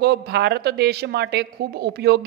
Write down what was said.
ભારત દેશ માટે ખૂબ ઉપયોગી.